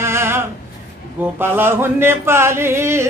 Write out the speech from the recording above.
गोपाल हुन् नेपाली।